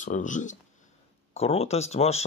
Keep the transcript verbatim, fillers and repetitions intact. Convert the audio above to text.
Свою жизнь. Кротость ваша.